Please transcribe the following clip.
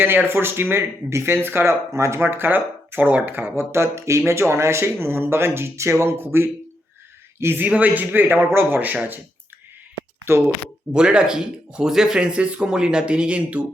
Air force টিমের defence খারাপ, মাঝমাঠ খারাপ, ফরওয়ার্ড খারাপ, অর্থাৎ এই ম্যাচে অনায়াসেই মোহনবাগান জিতছে এবং খুবই ইজিভাবে জিতবে, এটা আমার পুরো ভরসা আছে। তো বলে রাখি, হোজে ফ্রান্সিসকো মলিনা তিনি কিন্তু